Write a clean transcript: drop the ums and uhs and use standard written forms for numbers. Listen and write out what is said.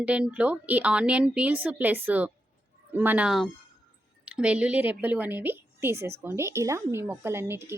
కంటెంట్లో ఈ onion peels plus మన వెల్లుల్లి రెబ్బలు అనేవి తీసేసుకోండి. ఇలా మీ మొక్కలన్నిటికీ.